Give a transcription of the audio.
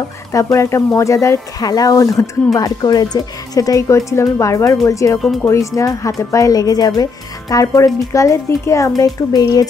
তারপর একটা মজাদার খেলাও নতুন বার করেছে, সেটাই করছিল। আমি বারবার বলছি এরকম করিস না, হাতে পায়ে লেগে যাবে। তারপরে বিকালের দিকে আমরা একটু বেরিয়ে।